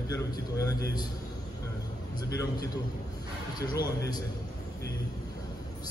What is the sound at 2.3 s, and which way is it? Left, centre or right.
A man's voice, centre.